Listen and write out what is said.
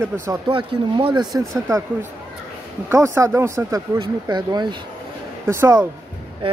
Pessoal, tô aqui no Moda Center Santa Cruz, no Calçadão Santa Cruz, mil perdões. Pessoal,